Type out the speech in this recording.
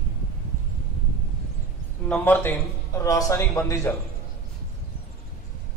Number 3, रासायनिक बंदी जल।